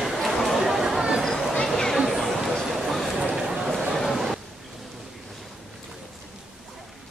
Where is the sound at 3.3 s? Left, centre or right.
Centre.